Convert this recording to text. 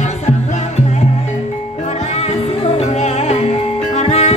Ora suwe, ora.